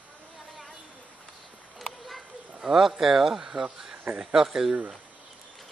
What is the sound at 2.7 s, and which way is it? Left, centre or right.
Speech, centre.